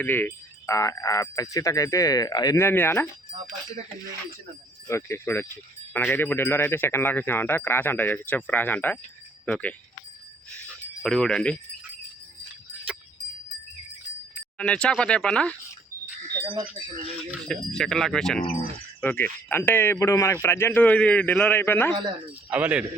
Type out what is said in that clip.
ఇది పచ్చితకైతే 8 అనా? ఓకే, చూడొచ్చు. మనకైతే ఇప్పుడు డెలివరీ అయితే సెకండ్ లాక్ అంట, క్రాస్ అంట, హెచ్ఎఫ్ క్రాస్ అంట. ఓకే, పొడి చూడండి. నెచ్చా కొత్త చెప్పనా? Second lactation. Okay, అంటే ఇప్పుడు మనకు ప్రజెంట్ ఇది డెలివరీ అయిపోయిందా? అవ్వలేదు.